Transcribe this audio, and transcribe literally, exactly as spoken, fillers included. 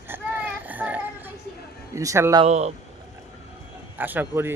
ইনশাল্লাহ আশা করি।